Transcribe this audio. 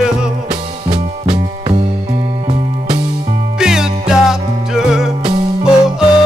Be a doctor or a